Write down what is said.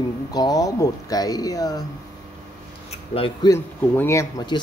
Mình cũng có một cái lời khuyên cùng anh em mà chia.